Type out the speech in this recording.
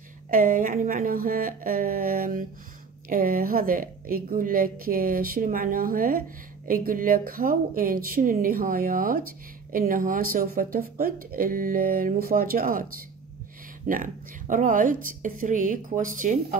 يعني معناها هذا يقول لك شنو معناها؟ يقول لك how end، شنو النهايات؟ إنها سوف تفقد المفاجآت. نعم. Write three question.